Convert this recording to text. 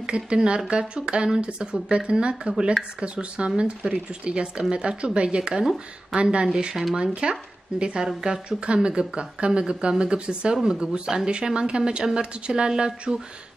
ክድን አድርጋችሁ ቀኑን ትጽፉበትና ከ2 እስከ 3 ሳምንት ፍሪጅ ውስጥ እያስቀመጣችሁ በየቀኑ አንዳንድ የሻይ ማንኪያ እንዴት አድርጋችሁ ከምግብ ጋር ምግብ ስትሰሩ ምግብ ውስጥ አንድ የሻይ ማንኪያ መጨመር ትችላላችሁ።